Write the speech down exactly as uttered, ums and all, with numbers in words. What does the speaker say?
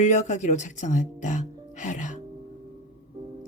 몰려가기로 작정했다 하라.